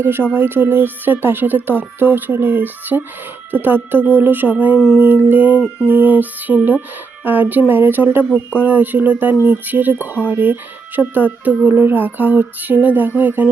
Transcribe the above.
সবাই চলে এসছে, তার সাথে তত্ত্বও চলে এসছে। তো তত্ত্বগুলো সবাই মিলে নিয়ে এসেছিলো। আর যে ম্যারেজ হলটা বুক করা হয়েছিল তার নিচের ঘরে সব তত্ত্বগুলো রাখা হচ্ছিল। দেখো এখানে।